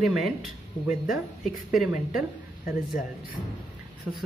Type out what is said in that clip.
With the experimental results. So